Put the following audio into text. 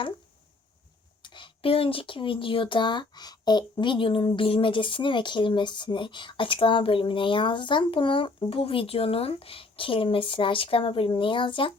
Bir önceki videoda videonun bilmecesini ve kelimesini açıklama bölümüne yazdım. Bu videonun kelimesini açıklama bölümüne yazacağım.